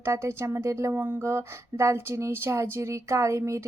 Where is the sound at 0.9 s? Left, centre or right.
Right.